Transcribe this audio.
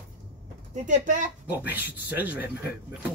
T'es épais? Bon, ben, je suis tout seul, je vais me.